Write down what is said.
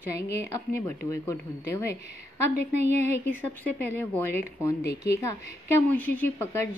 जाएंगे अपने बटुए को ढूंढते हुए। अब देखना यह है कि सबसे पहले वॉलेट कौन देखेगा, क्या मुंशी जी पकड़।